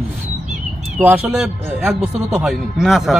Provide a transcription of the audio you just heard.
তো আসলে এক বছরও তো হয়নি। না স্যার।